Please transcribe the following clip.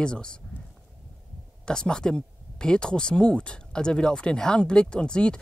Jesus. Das macht dem Petrus Mut, als er wieder auf den Herrn blickt und sieht,